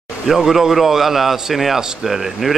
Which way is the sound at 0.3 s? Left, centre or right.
Centre.